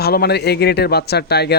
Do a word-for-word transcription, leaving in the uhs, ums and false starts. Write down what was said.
ভালো মানের এ গ্রেডের বাচ্চা টাইগার।